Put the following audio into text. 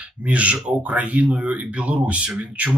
Між Україною і Білоруссю. Він чому?